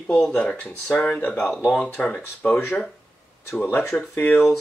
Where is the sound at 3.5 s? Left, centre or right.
Left.